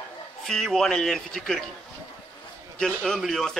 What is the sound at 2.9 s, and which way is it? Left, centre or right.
Speech, centre.